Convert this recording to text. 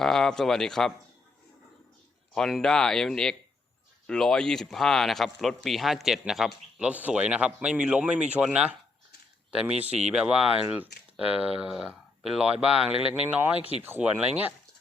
ครับ สวัสดีครับ Honda NX 125 นะครับ รถปี 57 นะครับ รถสวยนะครับ ไม่มีล้มไม่มีชนนะ แต่มีสีแบบว่า เป็นรอยบ้างเล็กๆ น้อยๆ ขีดข่วนอะไรเงี้ย